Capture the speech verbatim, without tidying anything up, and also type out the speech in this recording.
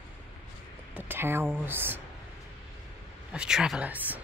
The towels of travellers.